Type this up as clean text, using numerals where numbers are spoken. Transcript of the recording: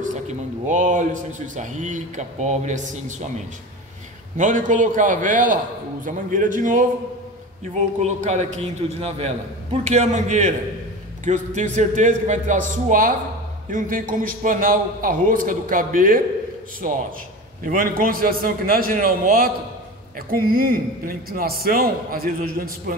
Está queimando óleo, se a mistura está rica, pobre, assim somente. Na hora de colocar a vela, eu uso a mangueira de novo e vou colocar aqui introduzindo a vela. Por que a mangueira? Porque eu tenho certeza que vai entrar suave e não tem como espanar a rosca do cabeçote. Levando em consideração que na General Motors é comum, pela inclinação, às vezes o ajudante